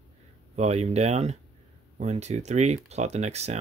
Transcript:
Volume down. 1, 2, 3, plot the next sound.